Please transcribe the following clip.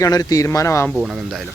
ഒരു തീരുമാനമാകാൻ പോകണത് എന്തായാലും.